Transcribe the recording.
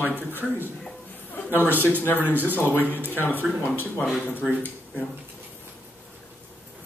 Like they're crazy. Number 6 never did exist. I'll awaken at the count of 3. 1, 2, wide awake on 3. Yeah.